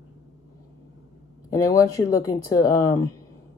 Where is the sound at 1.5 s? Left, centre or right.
Centre.